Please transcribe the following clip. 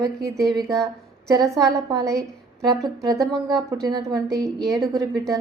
దేవకీదేవిగా చెరసాల పాలై ప్రథమంగా పుట్టినటువంటి ఏడుగురు బిడ్డలను.